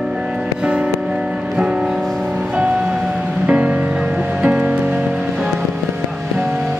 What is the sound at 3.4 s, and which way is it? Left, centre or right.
Music, right.